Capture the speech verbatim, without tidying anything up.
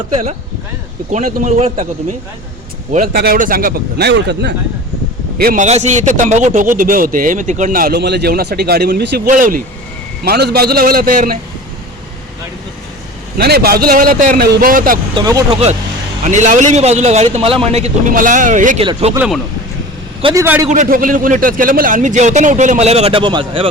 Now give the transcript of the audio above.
ओळखता याला? हे कोण आहे? तुम्हाला ओळखता का तुम्ही? ओळखता का एवढं सांगा फक्त. नाही ओळखत ना? हे मगाशी इथं तंबाखू ठोकत उभे होते. मी तिकडनं आलो, मला जेवणासाठी गाडी म्हणून मी शिप वळवली. माणूस बाजूला व्हायला तयार नाही. नाही नाही बाजूला व्हायला तयार नाही. उभा होता तंबाखू ठोकत आणि लावली मी बाजूला गाडी, तर मला म्हणे की तुम्ही मला हे केलं, ठोकलं म्हणून. कधी गाडी कुठे ठोकली आणि कोणी टच केलं मला? आणि मी जेवताना उठवलं मला. हे बघा डबा माझा, हे बघा.